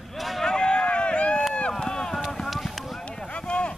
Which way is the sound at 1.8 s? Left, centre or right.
Centre.